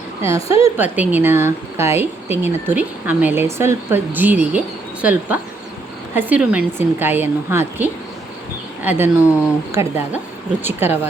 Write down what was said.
ಸ್ವಲ್ಪ ತೆಂಗಿನಕಾಯಿ, ತೆಂಗಿನ ತುರಿ, ಆಮೇಲೆ ಸ್ವಲ್ಪ ಜೀರಿಗೆ, ಸ್ವಲ್ಪ ಹಸಿರು ಮೆಣಸಿನಕಾಯಿಯನ್ನು ಹಾಕಿ ಅದನ್ನು ಕಡಿದಾಗ ರುಚಿಕರವಾದ.